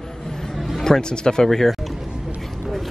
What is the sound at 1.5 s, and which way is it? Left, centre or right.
Speech, centre.